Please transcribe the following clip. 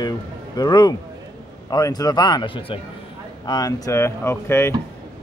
The room, or into the van, I should say. And okay.